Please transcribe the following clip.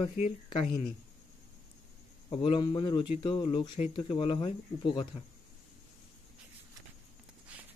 পাখির কাহিনী অবলম্বনে রচিত লোকসাহিত্যকে বলা হয় উপকথা।